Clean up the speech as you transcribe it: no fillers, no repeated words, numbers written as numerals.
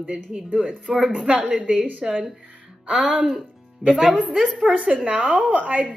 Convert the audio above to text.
Did he do it for validation? If I was this person now,